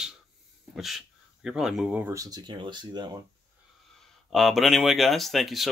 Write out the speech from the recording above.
Which I could probably move over since you can't really see that one. But anyway, guys, thank you so